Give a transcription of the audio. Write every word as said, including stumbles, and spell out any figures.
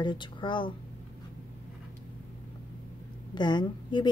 To crawl. Then you